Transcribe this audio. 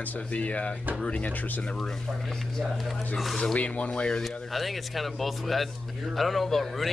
Of the rooting interest in the room? Does it lean one way or the other? I think it's kind of both. I don't know about rooting.